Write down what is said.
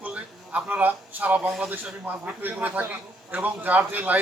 করলে আপনারা সারা বাংলাদেশে আমি মাছ বিক্রয় করে থাকি এবং যার যে লাইন।